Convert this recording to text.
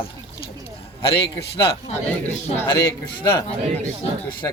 Hare Krishna Hare Krishna Krishna.